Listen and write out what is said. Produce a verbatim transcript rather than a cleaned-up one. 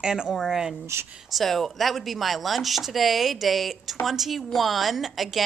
An orange. So that would be my lunch today, day twenty-one. Again,